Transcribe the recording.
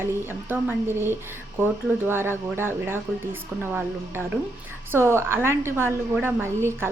ఎంతోమంది కోర్టుల ద్వారా కూడా విడాకులు తీసుకున్న వాళ్ళు ఉంటారు. సో అలాంటి వాళ్ళు కూడా మళ్ళీ.